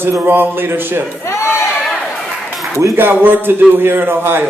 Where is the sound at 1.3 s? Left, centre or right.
Left.